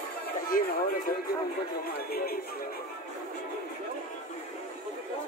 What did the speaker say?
Está lleno ahora, se ve que no encuentro más lugares.